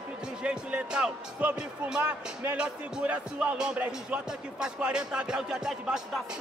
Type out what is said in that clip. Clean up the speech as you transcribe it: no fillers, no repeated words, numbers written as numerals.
De um jeito letal. Sobre fumar, melhor segura sua lombra. RJ que faz 40 graus de até debaixo da sombra.